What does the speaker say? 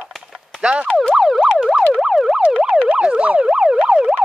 Ya. Listo.